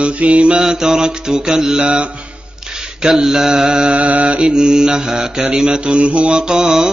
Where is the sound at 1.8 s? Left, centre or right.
Right.